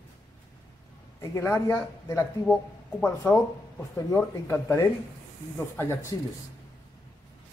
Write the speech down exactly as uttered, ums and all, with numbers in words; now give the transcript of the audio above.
En el área del activo Cumalzarot posterior en Cantarell y Los Ayachiles.